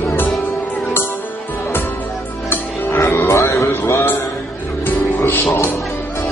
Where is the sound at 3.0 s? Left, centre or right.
Left.